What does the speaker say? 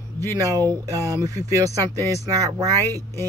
You know, if you feel something is not right.